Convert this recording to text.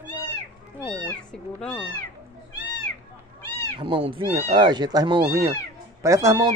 Oh, segurando. As mãozinhas. Ah, gente, as mãozinhas. Parece as mãos.